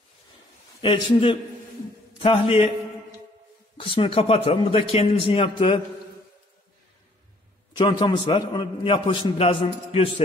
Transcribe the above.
Evet, şimdi tahliye kısmını kapatalım. Burada kendimizin yaptığı contamız var. Onun yapılışını birazdan göstereyim.